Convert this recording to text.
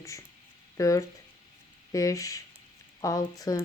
3, 4, 5, 6.